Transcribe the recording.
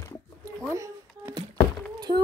1, 2.